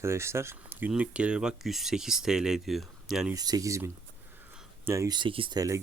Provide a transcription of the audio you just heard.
Arkadaşlar, günlük gelir bak 108 TL diyor. Yani 108 bin. Yani 108 TL.